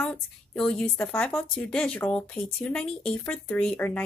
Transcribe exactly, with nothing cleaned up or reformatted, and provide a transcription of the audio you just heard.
You'll use the five off two digital, pay two ninety-eight for three or nine.